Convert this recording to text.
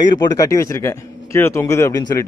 கயிறு போட்டு கட்டி வச்சிருக்கேன், கீழே தொங்குது அப்படின்னு சொல்லிட்டு.